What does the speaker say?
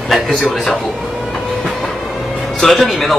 来，跟随我的脚步。走到这里面呢。